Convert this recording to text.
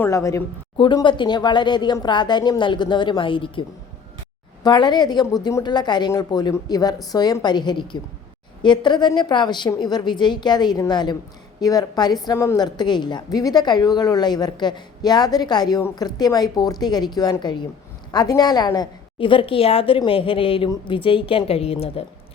ഉള്ളവരും കുടുംബത്തിന് വളരെയധികം പ്രാധാന്യം നൽകുന്നവരുമായിരിക്കും. വളരെയധികം ബുദ്ധിമുട്ടുള്ള കാര്യങ്ങൾ പോലും ഇവർ സ്വയം പരിഹരിക്കും. എത്ര തന്നെ പ്രാവശ്യം ഇവർ വിജയിക്കാതെ ഇരുന്നാലും ഇവർ പരിശ്രമം നിർത്തുകയില്ല. വിവിധ കഴിവുകളുള്ള ഇവർക്ക് യാതൊരു കാര്യവും കൃത്യമായി പൂർത്തീകരിക്കുവാൻ കഴിയും. അതിനാലാണ് ഇവർക്ക് യാതൊരു മേഖലയിലും വിജയിക്കാൻ കഴിയുന്നത്.